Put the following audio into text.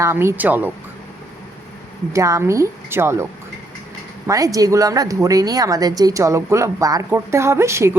Dummy চলক। Dummy চলক মানে যেগুলো আমরা ধরে নিয়ে আমাদের যেই চলকগুলো বার করতে হবে সেগুলো।